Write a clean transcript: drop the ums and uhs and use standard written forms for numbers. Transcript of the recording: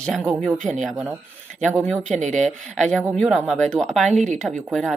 ရန်ကုန်မြို့ဖြစ်နေတာပေါ့နော်။ရန်ကုန်မြို့ဖြစ်နေတယ်။အဲရန်ကုန်မြို့တောင်မှပဲသူကအပိုင်းလေးတွေထပ်ပြီးခွဲထား။